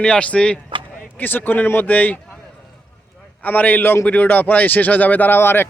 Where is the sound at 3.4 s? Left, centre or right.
Left.